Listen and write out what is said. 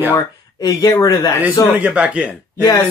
Get rid of that. And it's going to get back in. Yeah,